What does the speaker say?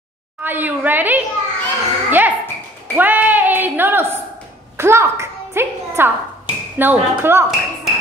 Are you ready? Yes. Wait, no. Clock. Tick tock. No, clock.